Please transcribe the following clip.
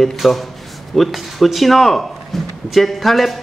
うちのジェタレッ。